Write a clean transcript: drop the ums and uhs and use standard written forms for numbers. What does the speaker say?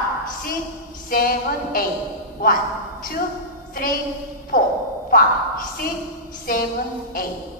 6, 7, 8. 1, 2, 3, 4, 5, 6, 7, 8.